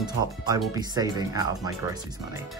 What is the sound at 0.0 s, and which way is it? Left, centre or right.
Speech, centre.